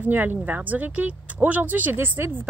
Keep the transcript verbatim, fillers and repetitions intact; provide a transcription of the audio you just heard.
Bienvenue à l'univers du Reiki. Aujourd'hui, j'ai décidé de vous